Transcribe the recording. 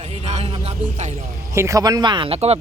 ให้นางทำหน้าบึ้งใส่หรอ เห็นเขาหวานๆแล้วก็แบบ